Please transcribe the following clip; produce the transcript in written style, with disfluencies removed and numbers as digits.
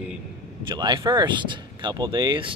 July 1st, couple days